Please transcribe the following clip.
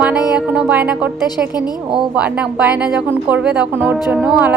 মানাই এখনও বায়না করতে শেখেনি, ও বায়না যখন করবে তখন ওর জন্য আলাদা।